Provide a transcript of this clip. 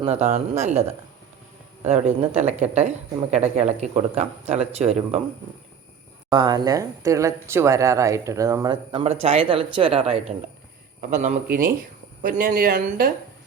ന്നതാണ് നല്ലത്. അതവിടെ ഇരുന്ന് തിളയ്ക്കട്ടെ. നമുക്കിടയ്ക്ക് ഇളക്കി കൊടുക്കാം. തിളച്ച് വരുമ്പം പാല് തിളച്ച് വരാറായിട്ടുണ്ട്. നമ്മുടെ ചായ തിളച്ച് വരാറായിട്ടുണ്ട്. അപ്പം നമുക്കിനി ഞാൻ 2